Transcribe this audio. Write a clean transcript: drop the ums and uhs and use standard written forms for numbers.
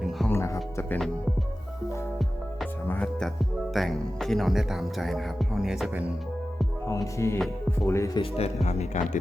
หนึ่งห้องนะครับจะเป็น สามารถจัดแต่งที่นอนได้ตามใจนะครับ ห้องนี้จะเป็น ห้องที่ fully fitted นะครับ มีการติด